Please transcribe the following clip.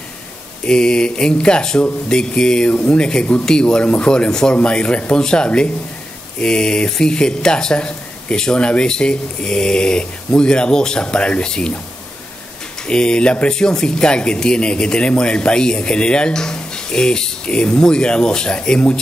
En caso de que un ejecutivo, a lo mejor en forma irresponsable, fije tasas que son a veces muy gravosas para el vecino. La presión fiscal que tenemos en el país en general es muy gravosa, es muchísima.